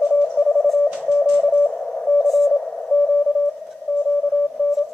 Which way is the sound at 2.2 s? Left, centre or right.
Centre.